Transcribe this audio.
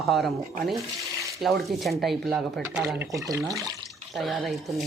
ఆహారము అని cloud kitchen type లాగా పెట్టాలనుకుంటున్నా. తయారవుతుంది.